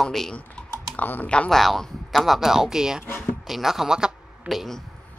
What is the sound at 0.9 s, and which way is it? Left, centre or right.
Speech, left.